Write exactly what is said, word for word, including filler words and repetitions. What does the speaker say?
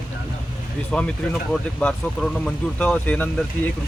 વિશ્વામિત્રીનો project બારસો કરોડનો મંજૂર થયો છે, એના અંદરથી એક.